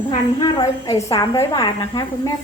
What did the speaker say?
1,500ไอ้300 บาทนะคะ คุณแม่